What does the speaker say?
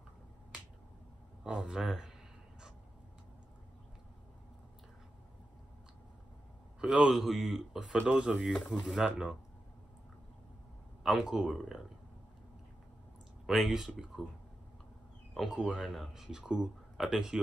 Oh man. For those of you who do not know, I'm cool with Rihanna. We ain't used to be cool. I'm cool with her now. She's cool. I think she